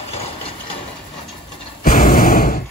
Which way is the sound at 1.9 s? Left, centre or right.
Left.